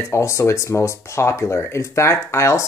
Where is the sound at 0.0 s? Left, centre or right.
Left.